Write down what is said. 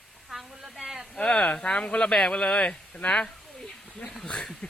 ทางคนละแบบ เออทำคนละแบบกันเลยนะ